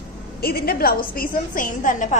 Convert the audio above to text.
ഇതിന്റെ ബ്ലൗസ് പീസും സെയിം തന്നെ.